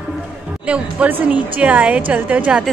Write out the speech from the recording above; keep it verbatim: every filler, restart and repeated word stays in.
ऊपर से नीचे आए, चलते हुए जाते।